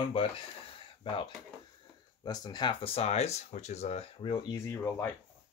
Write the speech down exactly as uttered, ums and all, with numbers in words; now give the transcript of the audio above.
But about less than half the size, which is a real easy, real light.